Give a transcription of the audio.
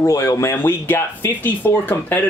Royal, man. We got 54 competitors.